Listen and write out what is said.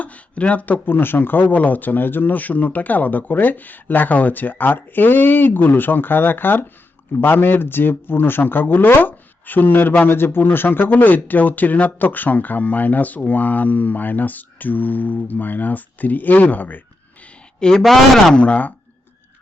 ঋণাত্মক পূর্ণ সংখ্যাও বলা হচ্ছে না, এজন্য শূন্যটাকে আলাদা করে লেখা হয়েছে। আর এইগুলো সংখ্যা রেখার বামের যে পূর্ণ সংখ্যাগুলো, শূন্যের বামে যে পূর্ণ সংখ্যাগুলো, এটা হচ্ছে ঋণাত্মক সংখ্যা, -1, -2, -3 এইভাবে। এবার আমরা